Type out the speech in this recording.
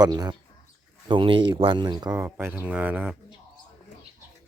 อนนะครับ ตรงนี้อีกวันหนึ่งก็ไปทำงานนะครับ